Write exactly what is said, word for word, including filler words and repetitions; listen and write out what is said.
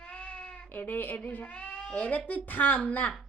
এরে এরে এরে তুই থাম না।